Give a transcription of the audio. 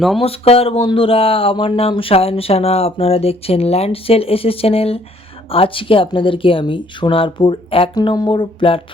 নমস্কার বন্ধুরা, আমার নাম সায়ন সানা, আপনারা দেখছেন land sell SS channel. আজকে আপনাদেরকে আমি সোনারপুর 1 নম্বর।